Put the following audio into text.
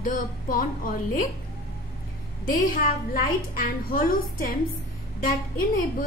The pond or lake. They have light and hollow stems that enable